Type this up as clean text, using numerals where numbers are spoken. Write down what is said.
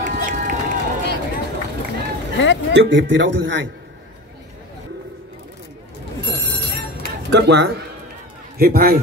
Trước hiệp thi đấu thứ hai. Kết quả hiệp 2.